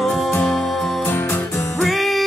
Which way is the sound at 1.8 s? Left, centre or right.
Centre.